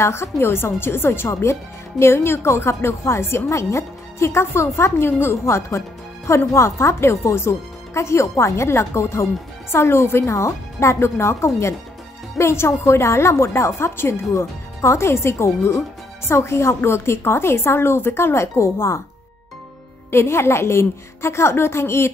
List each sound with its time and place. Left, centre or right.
0.0 s a woman's voice: left
1.3 s speech: left
20.1 s speech: left